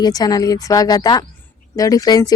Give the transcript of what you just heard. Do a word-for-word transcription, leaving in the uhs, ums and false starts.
ಚಾನಲ್ಗೆ ಸ್ವಾಗತ. ನೋಡಿ ಫ್ರೆಂಡ್ಸ್.